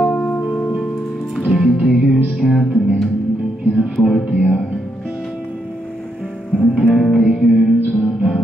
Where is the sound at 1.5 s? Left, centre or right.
Centre.